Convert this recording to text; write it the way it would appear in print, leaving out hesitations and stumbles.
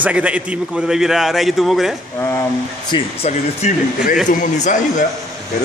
Esaki ta e team ku bo ta bai bira rei di tumba kuné? Si, esaki ta e team. Rei di tumba mi sa ainda. Pero.